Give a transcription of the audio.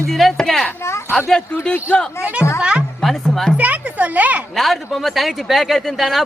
வச்சுக்க, அப்படியே துடிக்கும். என்னதுப்பா? மனசுமா. சேர்த்து சொல்லு. நாடுது போகும்போது தங்கச்சி பேக் எடுத்துன்னு தானா.